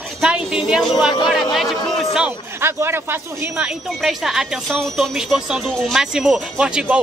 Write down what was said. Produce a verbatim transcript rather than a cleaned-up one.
Tá entendendo agora? Não é de fusão. Agora eu faço rima, então presta atenção. Tô me esforçando o máximo, forte igual.